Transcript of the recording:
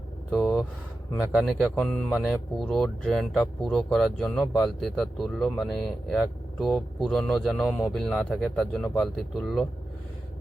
তো মেকানিক এখন মানে পুরো ড্রেনটা পুরো করার জন্য বালতিটা তুললো, মানে একটু পুরনো যেন মোবিল না থাকে তার জন্য বালতি তুললো।